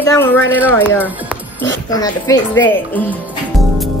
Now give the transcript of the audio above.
That one right at all, y'all. Gonna have to fix that.